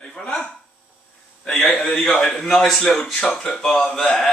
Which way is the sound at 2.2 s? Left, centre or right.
Centre.